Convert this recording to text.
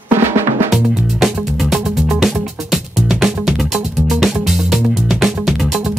(no speech)